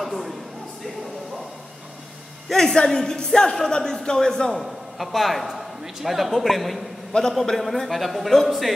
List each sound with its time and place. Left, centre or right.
0.0 s a sound: centre
2.5 s speech: centre
4.6 s a woman's voice: centre